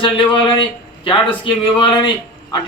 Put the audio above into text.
ఇవ్వాలని, cadre scheme ఇవ్వాలని.